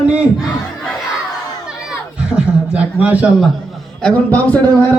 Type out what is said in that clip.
যাক মাশাআল্লাহ। এখন বাম সাইডের ভাইরা।